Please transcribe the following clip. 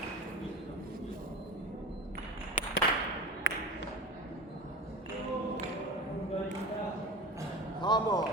4번.